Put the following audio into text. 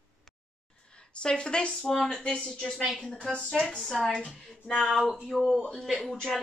So for this one, this is just making the custard. So now your little jelly.